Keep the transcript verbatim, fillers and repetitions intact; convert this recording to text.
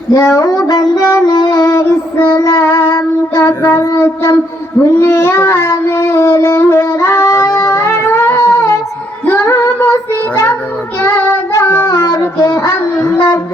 देवबंद ने इस्लाम का परचम दुनिया में लहराया है, जुल्म सितम के दौर के अंदर।